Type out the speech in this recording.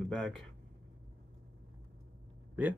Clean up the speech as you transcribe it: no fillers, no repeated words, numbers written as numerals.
The back. Yeah.